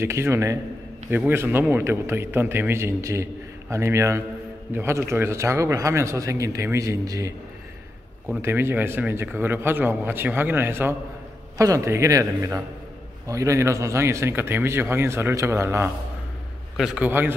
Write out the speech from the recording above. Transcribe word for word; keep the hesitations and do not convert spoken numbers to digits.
기존에 외국에서 넘어올 때부터 있던 데미지인지 아니면 이제 화주 쪽에서 작업을 하면서 생긴 데미지인지, 그런 데미지가 있으면 이제 그거를 화주하고 같이 확인을 해서 화주한테 얘기를 해야 됩니다. 어, 이런 이런 손상이 있으니까 데미지 확인서를 적어달라. 그래서 그 확인서